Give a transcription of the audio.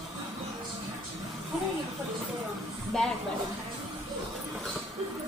I didn't even put the damn bag back.